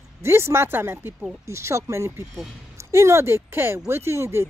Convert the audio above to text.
This matter, my people, e shock many people. E no dey care wetin e dey.